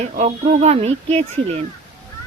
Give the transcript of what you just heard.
অগ্রগামী কে ছিলেন?